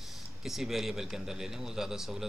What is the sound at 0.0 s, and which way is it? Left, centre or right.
A man's voice, centre.